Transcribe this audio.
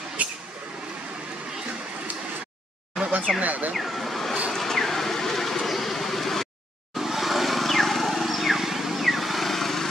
មកបានសំណាក់ទៅ។